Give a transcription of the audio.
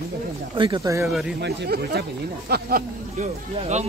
ऐ कता अगाडि। मान्छे भुल्छ पनि।